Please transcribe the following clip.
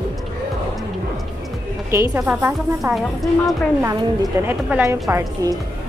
Okay, so papasok na tayo kasi yung mga friend namin dito na. Ito pala yung parking.